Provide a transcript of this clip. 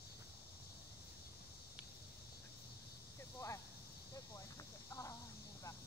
Good boy. Good boy. Take it. Oh, you're the best.